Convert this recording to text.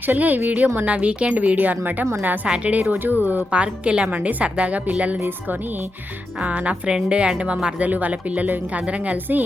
యాక్చువల్గా ఈ వీడియో మొన్న వీకెండ్ వీడియో అనమాట. మొన్న సాటర్డే రోజు పార్క్కి వెళ్ళామండి సరదాగా పిల్లల్ని తీసుకొని. నా ఫ్రెండ్ అండ్ మా మరదలు వాళ్ళ పిల్లలు ఇంకా అందరం కలిసి.